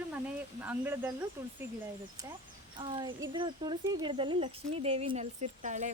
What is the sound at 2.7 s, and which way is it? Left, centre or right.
Speech, centre.